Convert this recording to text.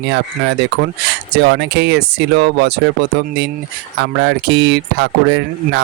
আপনারা দেখুন যে অনেকেই এসেছিল বছরের প্রথম দিন। আমরা আর কি ঠাকুরের নাম।